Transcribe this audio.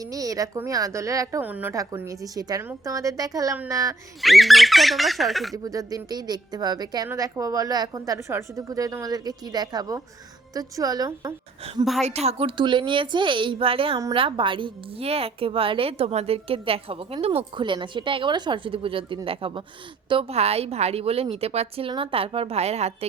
এরকমই আদলের একটা অন্য ঠাকুর নিয়েছি, সেটার মুখ তোমাদের দেখালাম না। এই মুখটা তোমরা সরস্বতী পুজোর দিনকেই দেখতে পাবে। কেন দেখাবো বলো এখন? তাহলে সরস্বতী পুজোয় তোমাদেরকে কি দেখাবো? তো চলো, ভাই ঠাকুর তুলে নিয়েছে, এইবারে আমরা বাড়ি গিয়ে একেবারে তোমাদেরকে দেখাবো, কিন্তু মুখ খুলে না, সেটা একেবারে সরস্বতী পুজোর দিন দেখাবো। তো ভাই ভারী বলে নিতে পারছিল না, তারপর ভাইয়ের হাত থেকে।